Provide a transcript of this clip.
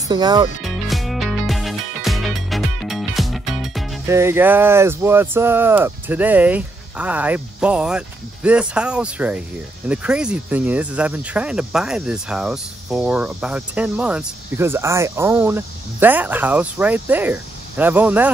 Thing out. Hey guys, what's up? Today I bought this house right here. And the crazy thing is I've been trying to buy this house for about 10 months because I own that house right there. And I've owned that